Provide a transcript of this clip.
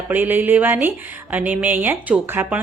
આપણે લઈ લેવાની અને મેં અહીંયા ચોખા પણ.